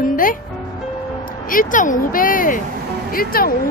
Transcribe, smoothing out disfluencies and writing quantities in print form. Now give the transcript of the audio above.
근데 1.5배, 1.5.